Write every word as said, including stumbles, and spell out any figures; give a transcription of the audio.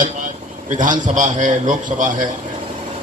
विधानसभा है, लोकसभा है।